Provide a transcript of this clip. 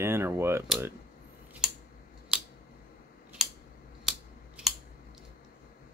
In or what, but.